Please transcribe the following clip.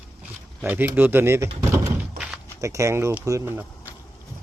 ไหนพลิกดูตัวนี้ดิ ตะแคงดูพื้นมันหน่อย